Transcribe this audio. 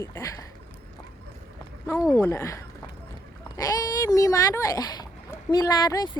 นู่นอ่ะ เอ้ยมีม้าด้วย มีลาด้วยสิ